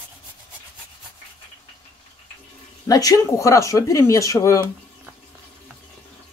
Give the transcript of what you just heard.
Начинку хорошо перемешиваю.